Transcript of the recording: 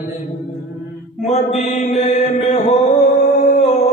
मदीने में हो।